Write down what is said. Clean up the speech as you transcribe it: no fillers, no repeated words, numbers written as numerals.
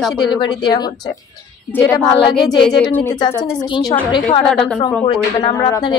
Delivery দেওয়া হচ্ছে। যেটা ভালো লাগে, যে যেটা নিতে চাচ্ছেন স্ক্রিনশট রেখে অর্ডার কনফার্ম করে দিবেন। আমরা আপনার।